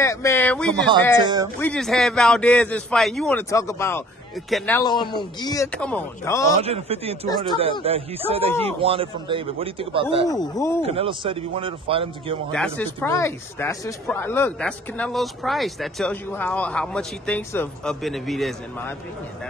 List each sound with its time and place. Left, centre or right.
0.0 s a sound: centre
1.2 s speech: centre
1.6 s speech: centre
4.8 s speech: centre
5.7 s speech: centre
6.6 s speech: right
10.2 s speech: centre
10.9 s speech: right
12.5 s speech: centre